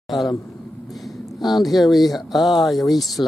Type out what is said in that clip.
Adam. And here we are, you wee.